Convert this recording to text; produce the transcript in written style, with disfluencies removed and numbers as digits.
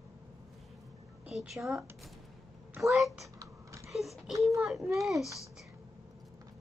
Headshot. What? His emote missed.